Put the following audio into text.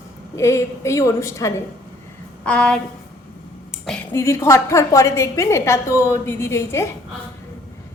এই অনুষ্ঠানে। আর দিদির ঘর ঠর পরে দেখবেন, এটা তো দিদির এই যে।